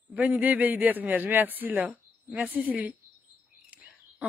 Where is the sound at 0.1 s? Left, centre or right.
Right.